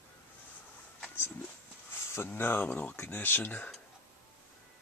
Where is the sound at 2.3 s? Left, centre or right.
Left.